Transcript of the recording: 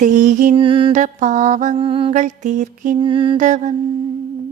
செய்கின்ற பாவங்கள் தீர்க்கின்றவன்.